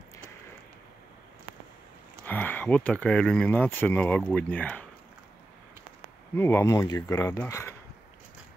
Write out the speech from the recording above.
Вот такая иллюминация новогодняя. Ну, во многих городах.